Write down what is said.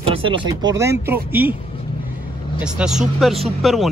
Mostrárselos ahí por dentro y está súper, súper bonito.